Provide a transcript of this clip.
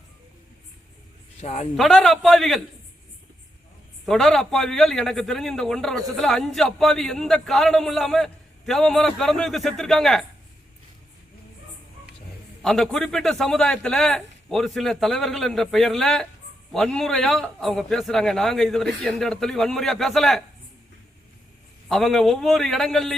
தொடர் அப்பாவிகள், தொடர் அப்பாவிகள். எனக்கு தெரிஞ்சு இந்த 1.5 வருஷத்துல 5 அப்பாவி எந்த காரணமும் இல்லாம தேவமரம் பிறந்ததுக்கு செத்துருக்காங்க. அந்த குறிப்பிட்ட சமுதாயத்துல ஒரு சில தலைவர்கள் என்ற பெயர்ல வன்முறையா அவங்க பேசுறாங்க. நாங்க இது வரைக்கும் எந்த இடத்துலயும் வன்முறையா பேசல. அவங்க ஒவ்வொரு இடங்கள்லயும்.